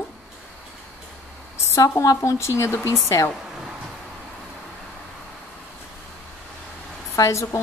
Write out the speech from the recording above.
Só com a pontinha do pincel. Faz o